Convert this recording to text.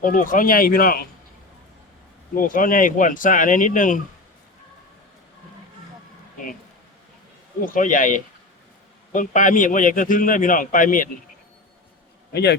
โอ้ลูกเขาใหญ่พี่น้อง ลูกเขาใหญ่ขวนซ่าในนิดนึง ลูกเขาใหญ่ เบิ่งปลายมีดว่าอยากจะถึงเลยพี่น้องปลายมีด ไม่อยาก